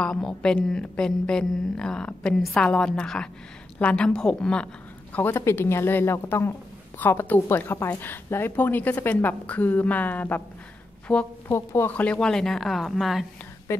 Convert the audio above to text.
เป็นซาลอนนะคะ ร้านทำผมอ่ะเขาก็จะปิดอย่างเงี้ยเลย เราก็ต้องเคาะประตูเปิดเข้าไป แล้วไอ้พวกนี้ก็จะเป็นแบบคือมาแบบ พวกเขาเรียกว่าอะไรนะมาเป็น